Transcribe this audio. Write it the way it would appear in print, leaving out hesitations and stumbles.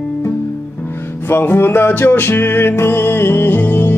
仿佛那就是你。